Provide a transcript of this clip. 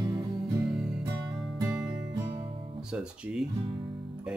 So it's G, A,